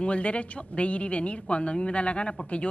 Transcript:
Tengo el derecho de ir y venir cuando a mí me da la gana porque yo